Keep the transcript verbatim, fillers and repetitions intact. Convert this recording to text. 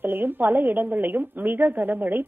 பல இடங்கள்லையும் மிக கனமழை.